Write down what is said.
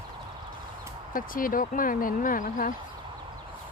ผักชีดกมากแน่นมากนะคะ